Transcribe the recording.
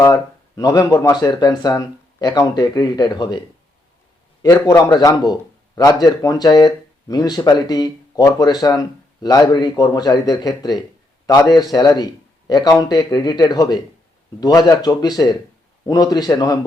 November মাসের pension অ্যাকাউন্টে credited হবে। এরপর আমরা জানব রাজ্যের পঞ্চায়েত, municipality, corporation, library কর্মচারীদের ক্ষেত্রে তাদের স্যালারি অ্যাকাউন্টে ক্রেডিটেড হবে 2024-এর 29শে নভেম্বর।